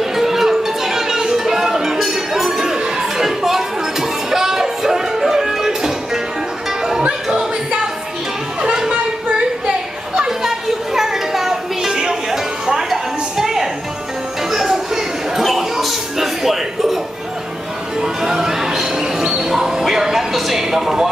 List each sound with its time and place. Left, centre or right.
0.0 s music: centre
7.0 s music: right
10.2 s music: centre
14.5 s a sound: centre
15.4 s music: centre
18.0 s music: centre
19.9 s a sound: centre